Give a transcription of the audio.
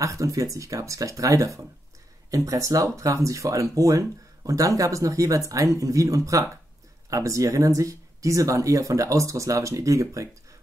48 gab es gleich drei davon. In Breslau trafen sich vor allem Polen und dann gab es noch jeweils einen in Wien und Prag. Aber Sie erinnern sich, diese waren eher von der austroslawischen Idee geprägt.